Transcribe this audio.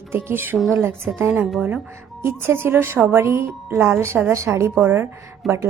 দেখতে কি সুন্দর লাগছে, তাই না বলো? ইচ্ছে ছিল সবারই লাল সাদা শাড়ি পরার, বাট।